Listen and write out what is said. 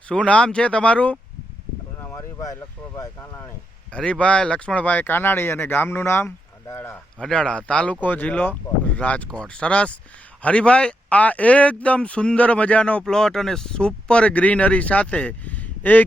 શું નામ છે તમારું? મારું નામ હરિભાઈ લક્ષ્મણભાઈ કાનાણી. હરિભાઈ લક્ષ્મણભાઈ કાનાણી અને ગામનું નામ? અડાળા. હડાળા, તાલુકો જિલ્લો રાજકોટ. સરસ. હરિભાઈ, આ એકદમ સુંદર મજાનો પ્લોટ અને સુપર ગ્રીનરી સાથે એક.